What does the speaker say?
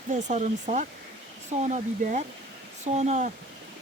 Ve sarımsak, sonra biber, sonra.